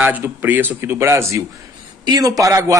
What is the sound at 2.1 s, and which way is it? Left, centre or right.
Speech, right.